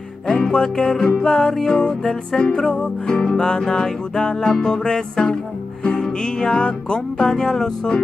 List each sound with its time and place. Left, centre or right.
0.3 s music: centre